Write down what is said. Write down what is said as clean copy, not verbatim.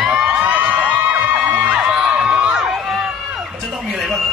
ใช่ใช่ ใช่ มันจะต้องมีอะไรบ้าง